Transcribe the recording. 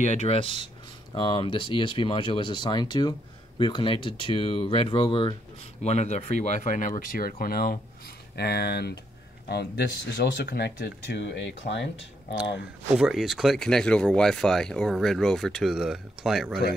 Address this ESP module was assigned to. We have connected to RedRover, one of the free Wi-Fi networks here at Cornell, and this is also connected to a client. It's connected over Wi-Fi, over RedRover to the client running